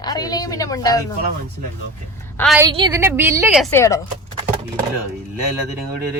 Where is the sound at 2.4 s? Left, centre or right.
Centre.